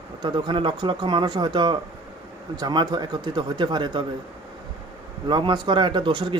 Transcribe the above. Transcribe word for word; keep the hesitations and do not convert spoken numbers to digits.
অর্থাৎ ওখানে লক্ষ লক্ষ মানুষ হয়তো জামাত একত্রিত হতে পারে, তবে লং মার্চ করা এটা দোষের কি?